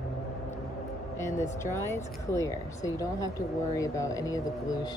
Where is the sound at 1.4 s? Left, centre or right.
Left.